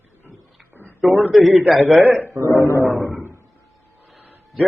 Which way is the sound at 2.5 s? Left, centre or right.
Left.